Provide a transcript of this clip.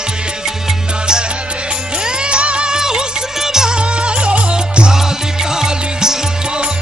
में जिंदा रहने। हुस्न वालो काली काली जुल्फों।